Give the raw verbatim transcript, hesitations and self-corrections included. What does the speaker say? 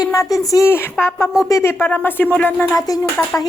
Natin si Papa mo, bebe, para masimulan na natin yung tatahi.